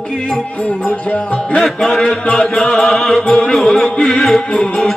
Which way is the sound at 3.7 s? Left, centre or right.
Left.